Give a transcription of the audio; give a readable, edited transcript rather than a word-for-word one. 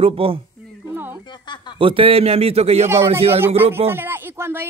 Grupo? No. ¿Ustedes me han visto que yo he favorecido a algún grupo? Y cuando